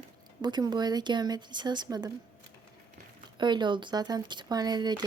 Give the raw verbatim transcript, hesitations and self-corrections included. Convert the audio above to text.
Bugün bu arada geometri çalışmadım. Öyle oldu. Zaten kütüphanede de.